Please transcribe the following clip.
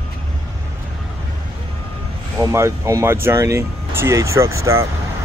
On my journey, TA truck stop.